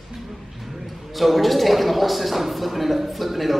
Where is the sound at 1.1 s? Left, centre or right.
Centre.